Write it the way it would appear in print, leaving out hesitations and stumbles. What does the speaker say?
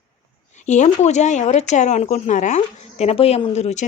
ఏం పూజ, ఎవరొచ్చారు అనుకుంటున్నారా? తినబోయే ముందు రుచి.